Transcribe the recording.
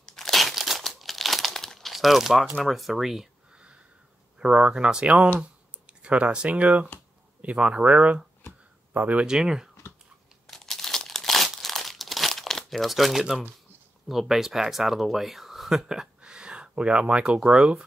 So, box number 3. Jerar Encarnacion, Kodai Senga, Ivan Herrera, Bobby Witt Jr. Yeah, let's go ahead and get them little base packs out of the way. We got Michael Grove.